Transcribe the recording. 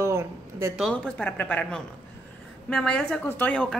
De todo, pues, para prepararme uno. Mi mamá ya se acostó, llegó.